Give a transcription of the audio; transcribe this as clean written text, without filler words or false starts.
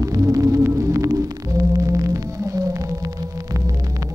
(no speech)